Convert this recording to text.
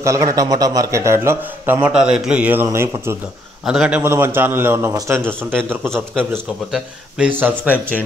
కలకడ టమాటా market యార్డ్లో టమాటా రేట్లు ఏ విధంగా ఉన్నాయో ఇప్పుడు చూద్దాం. అందుకంటే ముందు మన ఛానల్లో ఉన్న ఫస్ట్ టైం చూస్తుంటే ఇంతవరకు సబ్స్క్రైబ్ చేసుకోకపోతే ప్లీజ్ సబ్స్క్రైబ్ చేయండి.